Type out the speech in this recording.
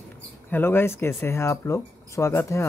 Hello guys, कैसे हैं आप लोग? स्वागत है।